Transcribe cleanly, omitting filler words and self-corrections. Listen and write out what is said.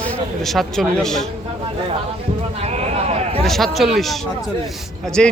এটা 47, এটা 47। আর যেই।